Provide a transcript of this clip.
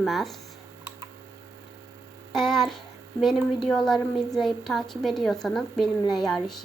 Eğer benim videolarımı izleyip takip ediyorsanız benimle yarış.